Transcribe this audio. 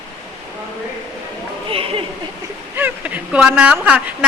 กลัวน้ำค่ะ